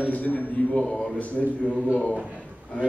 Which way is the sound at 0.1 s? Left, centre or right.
Left.